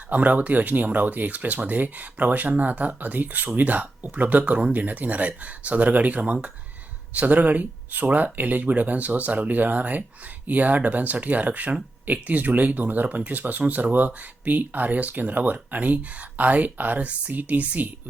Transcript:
अमरावती अजनी अमरावती एक्सप्रेसमध्ये प्रवाशांना आता अधिक सुविधा उपलब्ध करून देण्यात येणार आहेत. सदर गाडी 16 LHB डब्यांसह चालवली जाणार आहे. या डब्यांसाठी आरक्षण 31 जुलै 2025पासून सर्व PRS केंद्रावर आणि IRCTC.